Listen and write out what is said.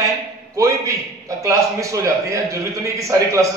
कोई भी class miss हो जाती है, जरूरी तो नहीं कि सारी क्लासेस।